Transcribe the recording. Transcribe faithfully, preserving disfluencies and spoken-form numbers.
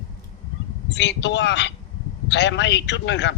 สี่ตัว แถมให้อีกชุดหนึ่งครับ